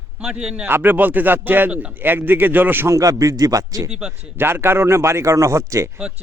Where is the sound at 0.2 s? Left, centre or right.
Centre.